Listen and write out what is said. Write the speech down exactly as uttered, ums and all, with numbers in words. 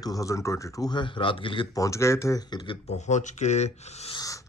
दो हज़ार बाईस है। रात गिलगित पहुंच गए थे। गिलगित पहुंच के।